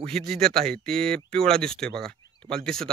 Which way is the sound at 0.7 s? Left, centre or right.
Centre.